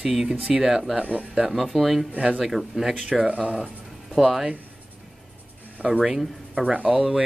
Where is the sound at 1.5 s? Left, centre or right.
Centre.